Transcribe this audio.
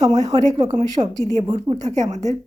সময় হরেক রকমের সবজি দিয়ে ভরপুর থাকে আমাদের।